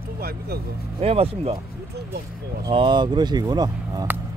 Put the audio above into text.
유튜브 아닙니까 그거? 네, 맞습니다. 유튜브 보고 왔어요. 아, 그러시구나. 아.